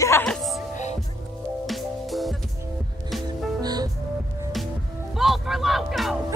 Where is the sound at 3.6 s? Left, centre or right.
Centre.